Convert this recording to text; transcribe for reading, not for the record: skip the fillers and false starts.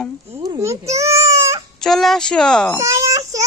চলে আসো।